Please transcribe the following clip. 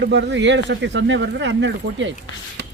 ಬರೆದು 7 ಸತಿ 0 ಬರೆದ್ರೆ 12 ಕೋಟಿ ಆಯಿತು.